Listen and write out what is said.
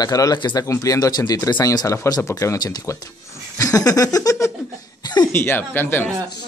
La Carola que está cumpliendo 83 años a la fuerza porque eran 84. Y ya, cantemos.